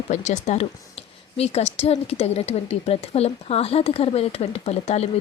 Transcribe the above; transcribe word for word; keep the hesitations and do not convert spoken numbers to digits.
పనిచేస్తారు. మీ కష్టానికి తగినటువంటి ప్రతిఫలం, ఆహ్లాదకరమైనటువంటి ఫలితాలు.